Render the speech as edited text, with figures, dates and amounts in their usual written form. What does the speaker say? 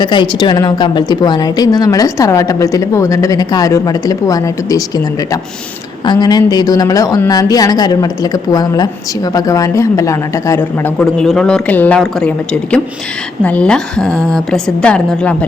കഴിച്ചിട്ട് വേണം നമുക്ക് അമ്പലത്തിൽ പോകാനായിട്ട്. ഇന്ന് നമ്മൾ തറവാട്ടമ്പലത്തിൽ പോകുന്നുണ്ട്, പിന്നെ കാരൂർ മഠത്തിൽ പോകാനായിട്ട് ഉദ്ദേശിക്കുന്നുണ്ട് കേട്ടോ. അങ്ങനെ എന്ത് ചെയ്തു, നമ്മൾ 1-ാം തീയതിയാണ് കാരൂർ മഠത്തിലൊക്കെ പോകാൻ. നമ്മൾ ശിവഭഗവാന്റെ അമ്പലമാണ് കേട്ടോ കാരൂർ മഠം. കൊടുങ്ങല്ലൂരുള്ളവർക്ക് എല്ലാവർക്കും അറിയാൻ പറ്റുമായിരിക്കും. നല്ല പ്രസിദ്ധമായിരുന്നുള്ള.